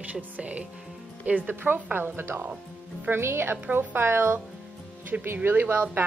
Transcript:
Should say, is the profile of a doll. For me, a profile should be really well